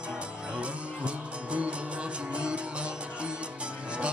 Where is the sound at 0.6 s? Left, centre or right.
Right.